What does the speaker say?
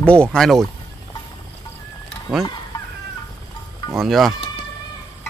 Bô hai nồi. Đấy. Ngon chưa?